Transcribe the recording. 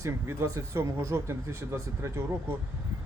Від 27 жовтня 2023 року.